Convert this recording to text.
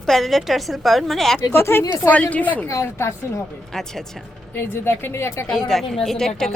প্যানেলের টার্সেল পাবেন, মানে এক কথায় quality full. Tassel হবে। আচ্ছা আচ্ছা। এই যে দেখেন, এই একটা কালার হবে, এটা একটা।